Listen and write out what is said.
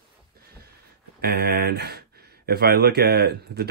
And if I look at the